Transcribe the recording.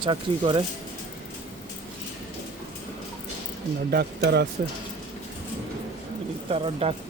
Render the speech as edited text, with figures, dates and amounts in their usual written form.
চাকরি করে, ডাক্তার আছে, তারা ডাক্তার।